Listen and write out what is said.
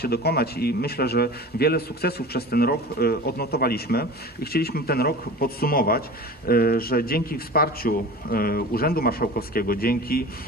Dokonać i myślę, że wiele sukcesów przez ten rok odnotowaliśmy i chcieliśmy ten rok podsumować, że dzięki wsparciu Urzędu Marszałkowskiego, dzięki